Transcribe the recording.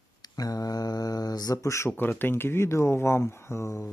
Запишу коротеньке відео вам.